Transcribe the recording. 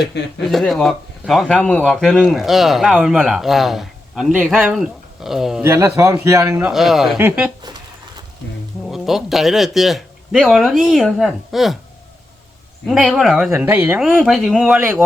มันสิได้ออกสองสามมื้อออกเทื่อนึงน่ะ เออ ลาวแม่นบ่ล่ะ อันเลขไทยมัน เออ เดือนละสองเที่ยหนึ่งเนาะ เออ โอ้ ตกใจเลยติ เลขออกแล้วนี่ว่าซั่น เออ มึงได้บ่ล่ะว่าซั่น ได้หยัง ไผสิฮู้ว่าเลขอ